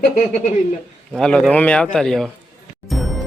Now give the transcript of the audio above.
હાલો તો મમ્મી આવતા રહ્યો.